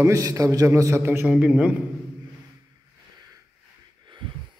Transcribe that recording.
Tabii cam nasıl çatlamış onu bilmiyorum.